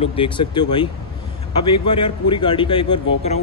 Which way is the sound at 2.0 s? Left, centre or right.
Centre.